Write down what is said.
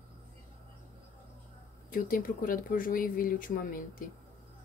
Que o tem procurado por Joinville ultimamente.